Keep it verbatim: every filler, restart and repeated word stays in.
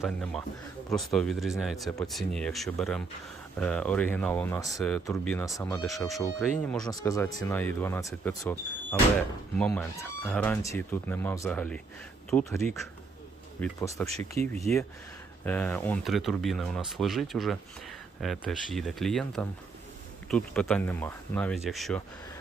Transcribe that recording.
Нема. Просто відрізняється по ціні. Якщо беремо е, оригінал, у нас е, турбіна сама дешевша в Україні, можна сказати, ціна її дванадцять тисяч п'ятсот. Але момент, гарантії тут нема взагалі. Тут рік від поставщиків є. Е, Он три турбіни у нас лежить уже, е, теж їде клієнтам. Тут питань нема. Навіть якщо